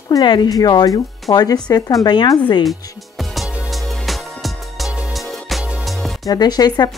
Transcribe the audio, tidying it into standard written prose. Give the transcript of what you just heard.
Colheres de óleo, pode ser também azeite. Já deixei